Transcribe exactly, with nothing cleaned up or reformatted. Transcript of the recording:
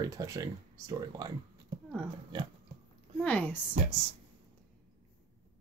Touching storyline. Oh. Yeah. Nice. Yes.